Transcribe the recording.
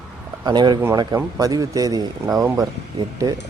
அனைவருக்கும் வணக்கம். பதிவு தேதி நவம்பர் 8.